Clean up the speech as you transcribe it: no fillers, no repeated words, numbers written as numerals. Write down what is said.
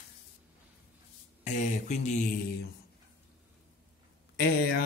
E quindi è